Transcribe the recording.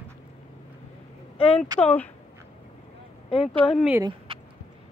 Entonces miren.